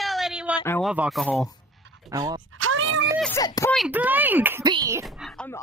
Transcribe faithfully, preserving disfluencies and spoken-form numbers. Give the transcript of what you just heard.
Anyone. I love alcohol. I love. How do you miss at point blank? B. I'm.